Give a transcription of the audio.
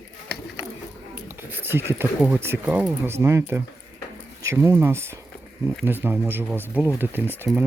Тут стільки такого цікавого, знаєте, чому у нас, ну, не знаю, може, у вас було в дитинстві, у мене.